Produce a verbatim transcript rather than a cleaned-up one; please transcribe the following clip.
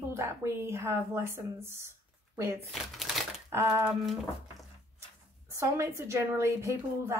That we have lessons with. Um, soulmates are generally people that